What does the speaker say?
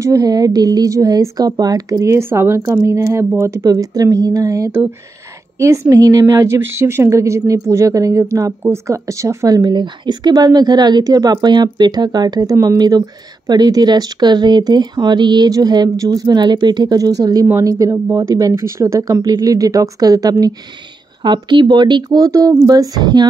जो है डेली जो है इसका पाठ करिए। सावन का महीना है, बहुत ही पवित्र महीना है, तो इस महीने में आप जब शिव शंकर की जितनी पूजा करेंगे उतना आपको उसका अच्छा फल मिलेगा। इसके बाद मैं घर आ गई थी और पापा यहाँ पेठा काट रहे थे, मम्मी तो पड़ी थी, रेस्ट कर रहे थे। और ये जो है जूस बना ले, पेठे का juice early morning पीना बहुत ही बेनिफिशियल होता है, कम्प्लीटली डिटॉक्स कर देता है अपनी आपकी बॉडी को। तो बस यहाँ।